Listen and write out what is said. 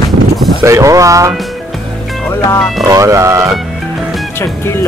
Say hola. Hola. Hola. Tranquilo.